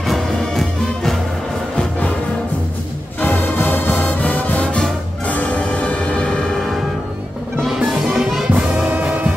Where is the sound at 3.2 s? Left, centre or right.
Left.